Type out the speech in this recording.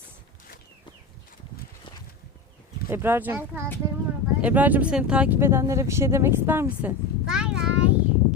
Ebrar'cığım, Ben kaldırma. Ebrar'cığım, seni takip edenlere bir şey demek ister misin? Bay bay.